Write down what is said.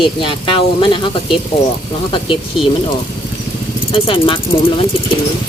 ษหญ้าเก่ามันนะเฮาก็เก็บออกแล้วเฮาก็เก็บขี้มันออก มันสั่นหมักหมมแล้วมันสิเป็น